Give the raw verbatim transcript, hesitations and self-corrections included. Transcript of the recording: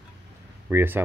Reassemble.